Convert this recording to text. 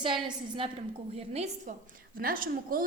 Спеціальності з напрямку гірництво в нашому коледжі.